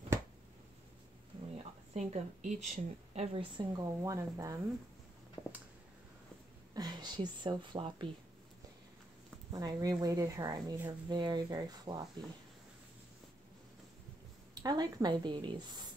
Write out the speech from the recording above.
We think of each and every single one of them. She's so floppy. When I reweighted her, I made her very, very floppy. I like my babies.